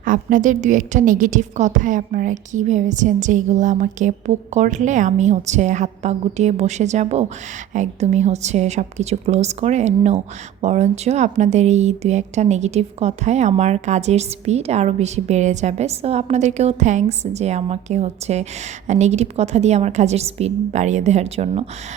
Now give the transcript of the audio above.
আপনাদের দু একটা নেগেটিভ কথায় আপনারা কি ভেবেছেন যে এগুলো আমাকে পুক করলে আমি হচ্ছে হাত পা গুটিয়ে বসে যাব, একদমই হচ্ছে সব কিছু ক্লোজ করে? নো, বরঞ্চ আপনাদের এই দু একটা নেগেটিভ কথায় আমার কাজের স্পিড আরও বেশি বেড়ে যাবে। সো আপনাদেরকেও thanks যে আমাকে হচ্ছে নেগেটিভ কথা দিয়ে আমার কাজের স্পিড বাড়িয়ে দেওয়ার জন্য।